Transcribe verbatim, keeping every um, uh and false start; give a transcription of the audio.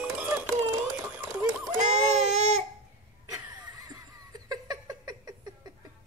It's okay. Is it scary?